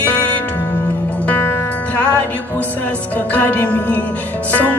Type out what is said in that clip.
Tra di kusas ki ka di mi, son.